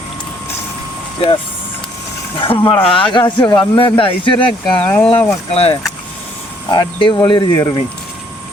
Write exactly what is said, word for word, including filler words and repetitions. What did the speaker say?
Yes, നമ്മുടെ ആകാശം വന്നതിന്റെ ഐശ്വര്യം കാണണ മക്കളെ. അടിപൊളി ഒരു ചെറുമീൻ.